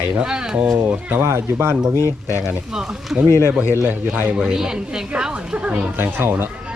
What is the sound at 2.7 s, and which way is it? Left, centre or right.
Speech, centre.